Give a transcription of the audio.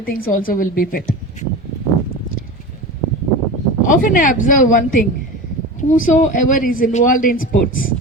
Things also will be fit. Often I observe one thing, whosoever is involved in sports.